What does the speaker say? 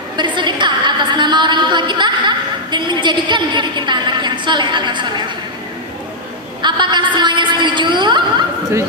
Bersedekah atas nama orang tua kita dan menjadikan diri kita anak yang soleh atau solehah. Apakah semuanya setuju? Setuju.